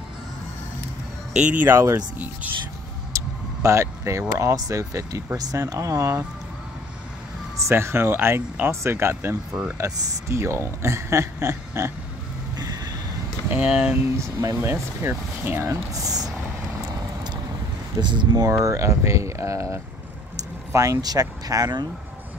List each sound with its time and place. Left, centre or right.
1.3 s speech: centre
2.0 s speech: centre
3.1 s vehicle: right
4.4 s speech: right
7.5 s speech: right
9.5 s speech: centre
9.8 s speech: right
12.5 s vehicle: right
13.6 s speech: centre
13.8 s speech: right
14.6 s speech: right
15.9 s speech: right
17.9 s speech: right
18.4 s speech: right